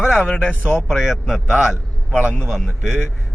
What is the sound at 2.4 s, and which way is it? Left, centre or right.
Speech, centre.